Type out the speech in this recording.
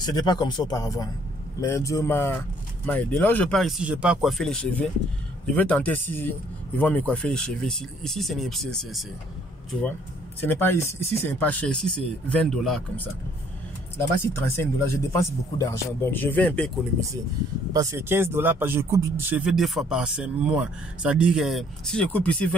C'était pas comme ça auparavant. Mais Dieu m'a aidé. Là, je pars ici, je pars coiffer les cheveux. Je vais tenter si ils vont me coiffer les cheveux ici. Ici, c'est, tu vois. Ce n'est pas ici, ici, ce n'est pas cher. Ici, c'est 20 $ comme ça. Là-bas, c'est 35 $. Je dépense beaucoup d'argent. Donc, je vais un peu économiser. Parce que 15 $, parce que je coupe les cheveux deux fois par mois. C'est-à-dire que si je coupe ici 20